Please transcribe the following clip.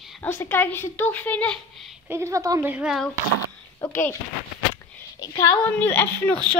Als de kijkers het tof vinden, vind ik het wat anders wel. Oké, ik hou hem nu even nog zo.